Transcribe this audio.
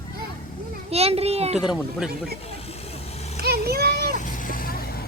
ಏನ್ರಿ? ಮುಟ್ಟಿದ್ರೆ ಮುಟ್ಟು ಬಿಡಿ ಬಿಡಿ.